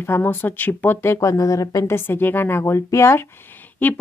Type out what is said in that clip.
Famoso chipote cuando de repente se llegan a golpear. Y